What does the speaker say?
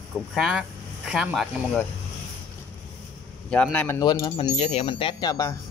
Cũng khá khá mệt nha mọi người. Giờ hôm nay mình nuôi, mình giới thiệu mình test cho ba.